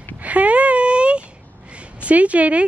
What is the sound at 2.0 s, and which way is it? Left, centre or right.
Speech, right.